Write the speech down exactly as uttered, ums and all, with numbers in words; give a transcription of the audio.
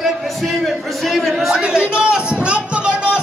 Receive it, receive it, अनि receive it. लिनुहोस्, प्राप्त गर्नुहोस्।